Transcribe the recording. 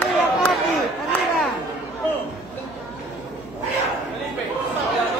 Arriba, papi, arriba.